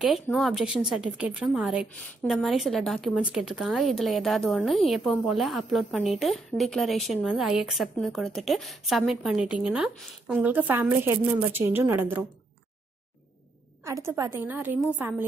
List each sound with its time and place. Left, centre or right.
0.0 s a woman's voice: centre
13.8 s a woman's voice: centre